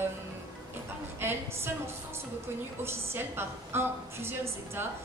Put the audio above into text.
Et parmi elles, seulement 100 sont reconnues officielles par un ou plusieurs États.